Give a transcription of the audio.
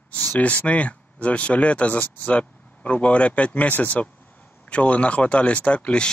С весны за все лето, за, грубо говоря, 5 месяцев пчелы нахватались так.